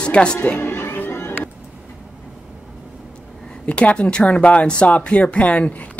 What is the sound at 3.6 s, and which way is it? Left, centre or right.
Speech, centre.